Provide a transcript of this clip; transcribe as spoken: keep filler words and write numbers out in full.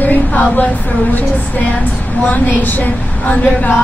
The republic for which it stands, one nation, under God.